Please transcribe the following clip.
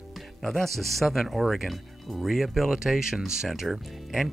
Now that's the Southern Oregon Rehabilitation Center and